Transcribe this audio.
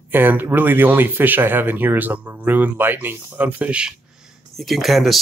And really the only fish I have in here is a maroon lightning clownfish. You can kind of